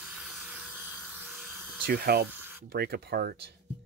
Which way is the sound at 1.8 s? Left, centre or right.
Right.